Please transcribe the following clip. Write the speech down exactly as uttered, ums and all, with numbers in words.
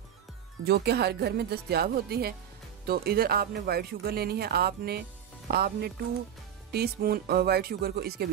जो कि हर घर में दस्तयाब होती है। तो इधर आपने वाइट शुगर लेनी है। आपने आपने to teaspoon white sugar को इसके।